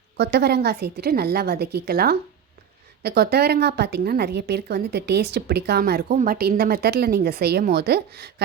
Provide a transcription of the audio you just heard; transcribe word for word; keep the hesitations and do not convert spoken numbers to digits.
கொத்தவரங்காய் சேர்த்துட்டு நல்லா வதக்கிக்கலாம். இந்த கொத்தவரங்காய் பார்த்திங்கன்னா நிறைய பேருக்கு வந்து இந்த டேஸ்ட்டு பிடிக்காமல் இருக்கும். பட் இந்த மெத்தடில் நீங்கள் செய்யும் போது.